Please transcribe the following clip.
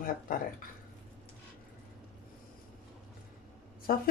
بهذه الطريقة. صافي.